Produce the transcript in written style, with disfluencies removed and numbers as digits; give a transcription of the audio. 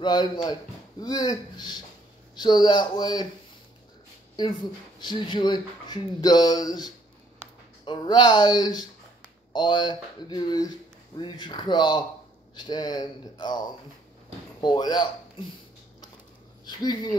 Riding like this, so that way, if a situation does arise, all I have to do is reach across and pull it out. Speaking